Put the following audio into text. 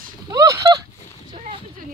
That's what happens when